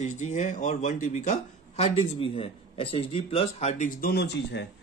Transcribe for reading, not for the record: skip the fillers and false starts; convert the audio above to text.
SSD है और 1 TB का हार्ड डिस्क भी है। SSD plus hard disk दोनों चीज है।